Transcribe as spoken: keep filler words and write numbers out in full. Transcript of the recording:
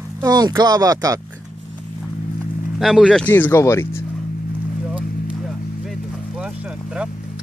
On klava tak. Ne možeš nic govorit. Jo, ja, medu, flaša, trap.